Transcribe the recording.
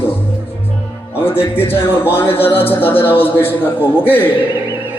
আমি দেখতে চাই আমার বামে যারা আছে তাদের আওয়াজ বেশি না কম। ওকে?